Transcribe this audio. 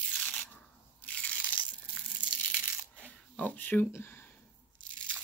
Oh, shoot.